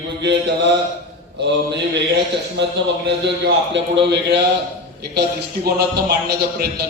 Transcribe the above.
वेगवेगळे त्याला म्हणजे वेगळ्या चष्म्यातनं बघण्याचं किंवा आपल्या पुढं वेगळ्या एका दृष्टिकोनातनं मांडण्याचा प्रयत्न.